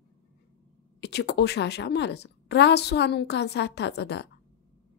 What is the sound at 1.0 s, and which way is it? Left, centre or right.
Speech, left.